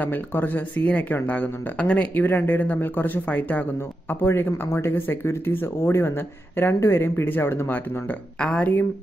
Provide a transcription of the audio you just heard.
തമ്മിൽ കുറച്ച് സീനൊക്കെ ഉണ്ടാകുന്നുണ്ട്. അങ്ങനെ ഇവർ രണ്ടുപേരും തമ്മിൽ കുറച്ച് ഫൈറ്റ് ആകുന്നു. അപ്പോഴേക്കും അങ്ങോട്ടേക്ക് സെക്യൂരിറ്റീസ് ഓടി വന്ന് രണ്ടുപേരെയും പിടിച്ച് അവിടുന്ന് മാറ്റുന്നുണ്ട്. ആര്യയും